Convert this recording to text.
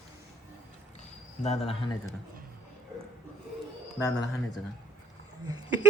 दादाला हाणायचं का? दादाला हाणायचं का?